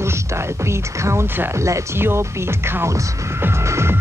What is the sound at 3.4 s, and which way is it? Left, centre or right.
Music, right.